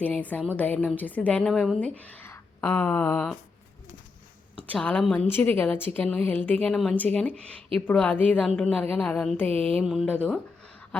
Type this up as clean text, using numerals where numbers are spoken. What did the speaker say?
తినేసాము ధైర్యం చేసి. ధైర్యం ఏముంది, చాలా మంచిది కదా చికెన్, హెల్తీగానే మంచిగానే. ఇప్పుడు అది ఇది అంటున్నారు కానీ అదంతా ఏం ఉండదు.